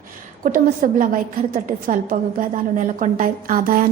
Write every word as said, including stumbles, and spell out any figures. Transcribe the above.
కుటుంబ సభ్యుల వైఖరితోటి స్వల్ప విభేదాలు నెలకొంటాయి. ఆదాయాన్ని.